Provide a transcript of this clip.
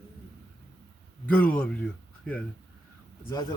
Göl olabiliyor. Yani zaten.